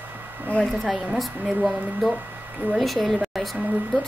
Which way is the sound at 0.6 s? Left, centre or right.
Centre.